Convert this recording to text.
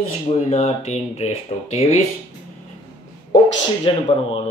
ગુણ્યા 10 raise to 23. Oxygen પરમાણુ.